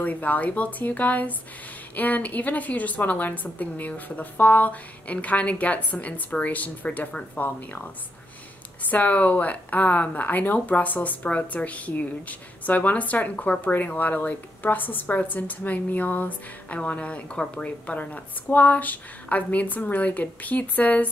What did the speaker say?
Valuable to you guys. And even if you just want to learn something new for the fall and kind of get some inspiration for different fall meals. So I know Brussels sprouts are huge, so I want to start incorporating a lot of like Brussels sprouts into my meals. I want to incorporate butternut squash. I've made some really good pizzas.